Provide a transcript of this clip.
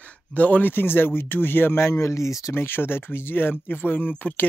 The only things that we do here manually is to make sure that we, if we put